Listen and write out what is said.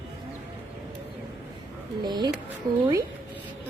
Lake Hui.